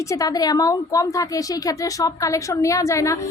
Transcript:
তাদের অ্যামাউন্ট কম থাকে, সেই ক্ষেত্রে সব কালেকশন নেওয়া যায় না।